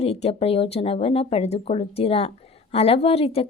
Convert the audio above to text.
ರೀತಿಯ ಪ್ರಯೋಜನವನ್ನು ಪಡೆದುಕೊಳ್ಳುತ್ತೀರಾ. ಹಲವಾರು ರೀತಿಯ.